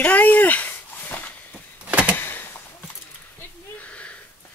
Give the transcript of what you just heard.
Rijden.